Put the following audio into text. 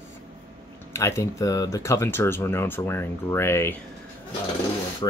I think the Covenanters were known for wearing gray. They wore gray.